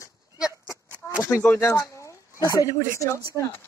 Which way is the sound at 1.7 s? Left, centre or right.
Left.